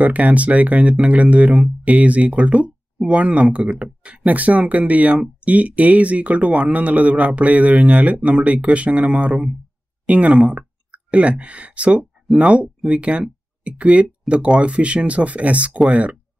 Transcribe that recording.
Cancel ആയി കഴിഞ്ഞിട്ടുണ്ടെങ്കിൽ എന്ത് വരും? A is equal to 1 നമുക്ക് കിട്ടും. നെക്സ്റ്റ് നമുക്ക് എന്ത് ചെയ്യാം? ഈ a is equal to 1 എന്നുള്ളത് ഇവിടെ അപ്ലൈ ചെയ്ത് കഴിഞ്ഞാൽ നമ്മുടെ ഇക്വേഷൻ എങ്ങനെ മാറും? ഇങ്ങനെ മാറും, അല്ലേ? So now we can equate the coefficients of s square.